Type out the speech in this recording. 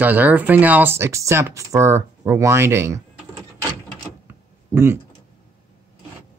Does everything else except for rewinding.